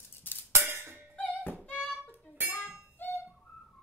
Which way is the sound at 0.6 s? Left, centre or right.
Right.